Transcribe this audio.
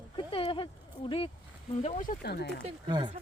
그때 우리 농장 오셨잖아요. 네.